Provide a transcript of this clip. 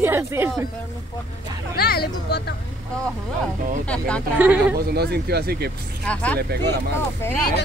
Así. Nada, el hipopótamo. Todo también pegajoso. No sintió así que se le pegó la mano.